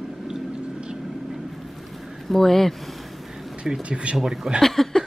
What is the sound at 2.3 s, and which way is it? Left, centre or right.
Speech, centre.